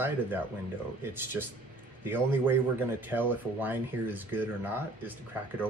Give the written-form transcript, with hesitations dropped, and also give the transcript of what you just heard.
Of that window. It's just the only way we're going to tell if a wine here is good or not is to crack it open.